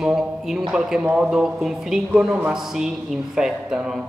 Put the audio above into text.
In un qualche modo confliggono ma si infettano.